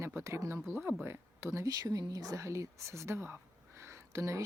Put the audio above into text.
Не потрібна була би, то навіщо він її взагалі создавав? То навіщо?